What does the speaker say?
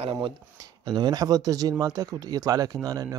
على مود انه ينحفظ التسجيل مالتك ويطلع لك هنا انه.